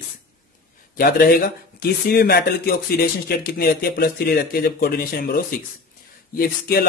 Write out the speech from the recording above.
याद रहेगा, किसी भी मेटल की ऑक्सीडेशन स्टेट कितनी रहती है, +3 रहती है जब कोऑर्डिनेशन नंबर हो 6। ये इसके।